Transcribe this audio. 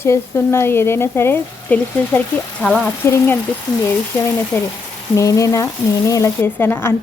చేస్తున్న ఏదైనా సరే తెలిసేసరికి చాలా ఆశ్చర్యంగా అనిపిస్తుంది. ఏ విషయమైనా సరే నేనేనా, నేనే ఇలా చేశానా?